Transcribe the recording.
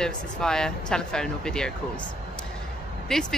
Services via telephone or video calls. This